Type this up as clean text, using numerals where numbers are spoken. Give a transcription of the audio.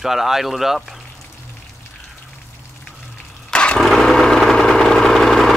Try to idle it up.